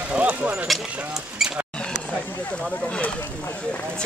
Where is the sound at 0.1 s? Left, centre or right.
Right.